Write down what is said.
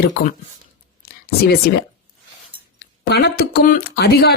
இருக்கும். சிவ சிவ. பணத்துக்கும் அதிகார.